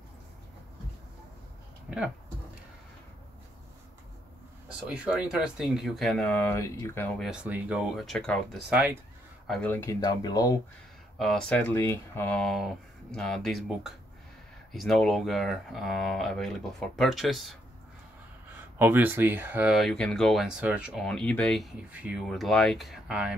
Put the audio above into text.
Yeah. So if you are interested, you can obviously go check out the site. I will link it down below. Sadly, this book is no longer available for purchase. Obviously, you can go and search on eBay if you would like.